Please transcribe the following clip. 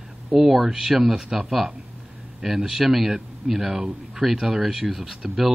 Or shim this stuff up. And the shimming it, you know, creates other issues of stability.